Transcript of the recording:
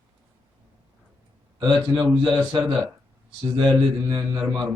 Evet, yine bu güzel eser de siz değerli dinleyenlerime armağan.